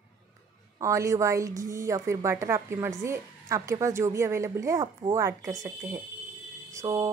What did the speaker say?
Olive oil, घी या फिर butter, आपकी मर्ज़ी, आपके पास जो भी अवेलेबल है आप वो ऐड कर सकते हैं। सो।